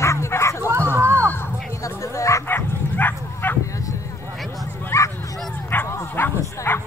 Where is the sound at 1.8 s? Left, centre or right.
Left.